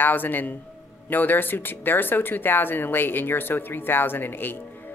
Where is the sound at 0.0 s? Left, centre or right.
Left.